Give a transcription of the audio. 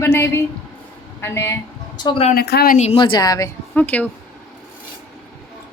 બનાવી અને છોકરાઓને ખાવાની મજા આવે. શું કેવું?